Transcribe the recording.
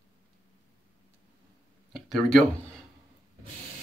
There we go.